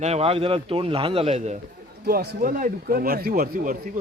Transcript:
नाही, वाघ जरा तोंड लहान झालंय जरा. तो अस्वल आहे, डुक्कर नाही. वरती वरती वरती.